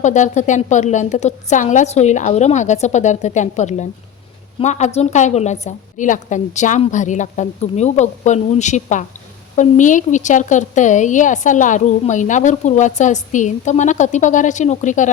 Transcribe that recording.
पदार्थ त्यान परलन तर तो चांगलाच होईल. आवर महागाचा पदार्थ त्यान परलन. मग अजून काय बोलायचा? भारी लागतात, जाम भारी लागतात. तुम्ही बनवून शिपा. पण मी एक विचार करतोय, ये असा लारू महिनाभर पूर्वाचा असतील तर मला कधी पगाराची नोकरी करा.